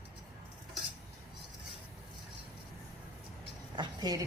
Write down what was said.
อ่ะเทดี